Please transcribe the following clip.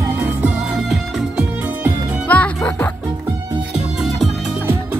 Pa.